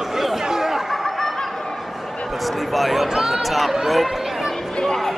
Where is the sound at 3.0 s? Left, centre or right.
Centre.